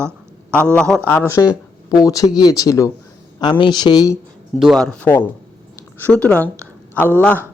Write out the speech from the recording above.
আল্লাহর আরশে পৌঁছে গিয়েছিল। আমি সেই দোয়ার ফল। সুতরাং আল্লাহ।